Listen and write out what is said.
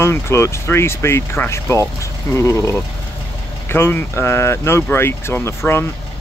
Cone clutch, 3-speed crash box. Cone, no brakes on the front.